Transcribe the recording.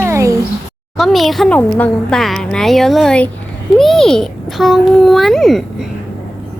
ย ก็มีขนมต่างๆนะ เยอะเลย นี่ทองม้วน